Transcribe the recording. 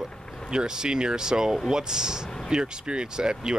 You're a senior, so what's your experience at